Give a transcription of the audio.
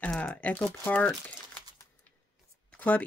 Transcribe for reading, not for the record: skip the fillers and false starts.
Echo Park, Club.